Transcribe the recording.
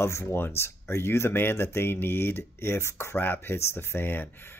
Loved ones, are you the man that they need if crap hits the fan?